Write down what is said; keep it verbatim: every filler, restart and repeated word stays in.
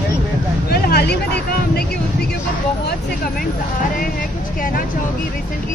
Well, हाल ही में देखा हमने कि उर्फी के ऊपर बहुत से कमेंट्स आ रहे हैं, कुछ कहना चाहोगी? रिसेंटली।